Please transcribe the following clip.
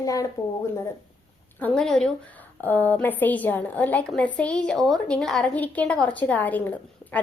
പോകുന്നത്. അങ്ങനെ ഒരു മെസ്സേജാണ്, like message or നിങ്ങൾ അറിഞ്ഞിരിക്കേണ്ട കുറച്ച് കാര്യങ്ങൾ.